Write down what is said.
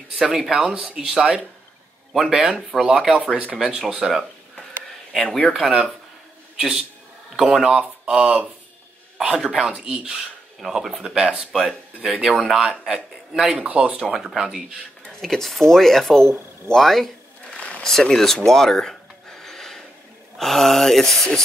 70 pounds each side, one band for a lockout for his conventional setup. And we are kind of just going off of 100 pounds each, you know, hoping for the best, but they were not even close to 100 pounds each. I think it's Foy, Foy, sent me this water. It's